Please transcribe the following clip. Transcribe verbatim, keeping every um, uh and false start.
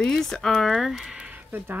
These are the